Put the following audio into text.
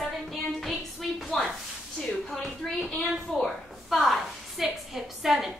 7 and 8, sweep 1, 2, pony 3 and 4, 5, 6, hip 7.